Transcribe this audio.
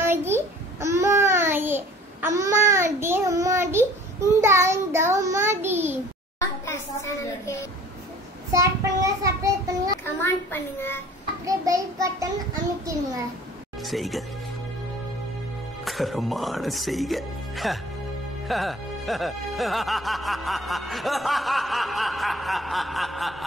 அம்மாயி அம்மாடி அம்மாடி இந்த இந்த அம்மாடி. ஷேர் பண்ணுங்க, சப்ஸ்கிரைப் பண்ணுங்க, கமெண்ட் பண்ணுங்க, அப்படியே பெல் பட்டன் அமைக்கிடுங்க. செய்க தரமான செய்க.